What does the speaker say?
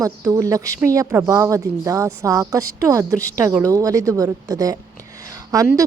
ಮತ್ತು ಲಕ್ಷ್ಮಿಯ ಪ್ರಭಾವದಿಂದ ಸಾಕಷ್ಟು ಅದೃಷ್ಟಗಳು ಒಲಿದು ಬರುತ್ತದೆ. ಅಂದು.